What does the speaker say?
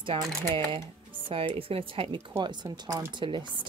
Down here, so it's going to take me quite some time to list.